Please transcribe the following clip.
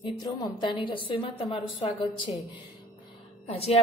મિત્રો, મમતાની રસોઈમાં તમારું સ્વાગત છે. આજે